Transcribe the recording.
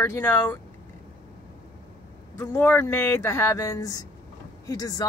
You know, the Lord made the heavens. He designed.